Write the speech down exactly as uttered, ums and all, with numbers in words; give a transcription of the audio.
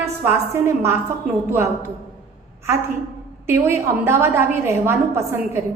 સ્વાસ્થ્યને માફક નહોતું આવતું. આથી તેઓએ અમદાવાદ આવી રહેવાનું પસંદ કર્યું.